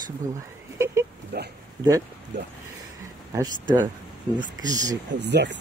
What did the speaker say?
Было. Да. Да? Да. А что? Ну скажи. ЗАГС.